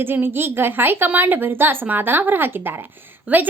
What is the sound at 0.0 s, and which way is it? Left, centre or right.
A woman's voice, right.